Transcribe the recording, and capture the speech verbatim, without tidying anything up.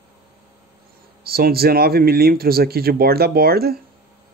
São dezenove milímetros aqui de borda a borda.